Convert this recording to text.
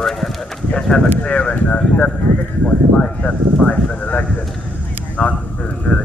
Have a clear in 76.575 for elected not to do the.